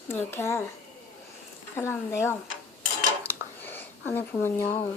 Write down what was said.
이렇게 잘랐는데요. 안에 보면요.